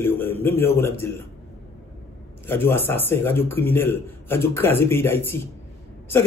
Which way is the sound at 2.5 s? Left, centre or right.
Centre.